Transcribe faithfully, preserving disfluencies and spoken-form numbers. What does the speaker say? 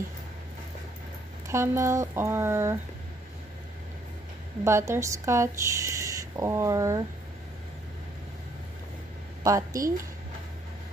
Camel or butterscotch or patty.